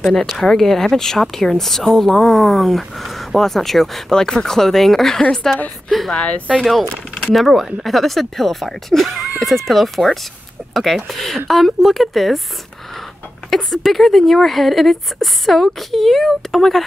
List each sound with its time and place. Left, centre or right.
0.0 s speech: centre
6.1 s speech: left
6.6 s speech: centre
13.5 s speech: centre